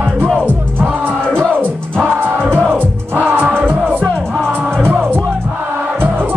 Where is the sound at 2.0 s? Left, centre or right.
Right.